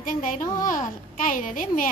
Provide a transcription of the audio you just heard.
จั่งใดเนาะ ใกล้แล้วเด้แม่